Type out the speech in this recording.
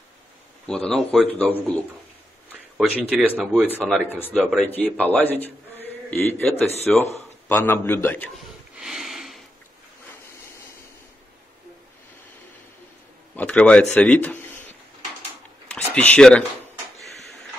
Вот она уходит туда вглубь. Очень интересно будет с фонариком сюда пройти, полазить и это все понаблюдать. Открывается вид с пещеры.